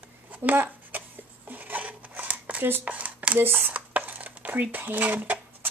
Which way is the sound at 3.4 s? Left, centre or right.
Right.